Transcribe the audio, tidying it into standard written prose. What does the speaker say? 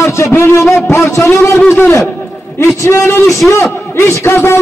Parça bölüyorlar, parçalıyorlar bizleri. İşçilere ne düşüyor? İş kazaları.